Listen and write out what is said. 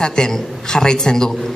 Izaten jarraitzen du.